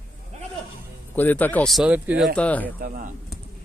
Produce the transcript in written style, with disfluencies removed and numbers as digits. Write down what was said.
Quando ele tá calçando é porque já tá. Tá na...